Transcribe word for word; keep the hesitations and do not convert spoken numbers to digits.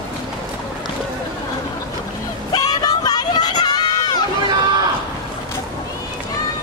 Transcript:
새해 복 많이 받아!